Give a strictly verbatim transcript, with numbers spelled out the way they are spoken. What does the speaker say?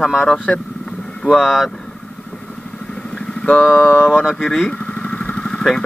Sama Rosid buat ke Wonogiri.